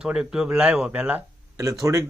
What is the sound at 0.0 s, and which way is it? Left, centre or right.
Speech, centre.